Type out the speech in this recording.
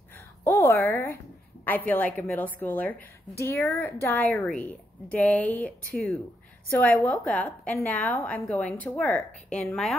Or, I feel like a middle schooler, Dear Diary, day 2. So I woke up and now I'm going to work in my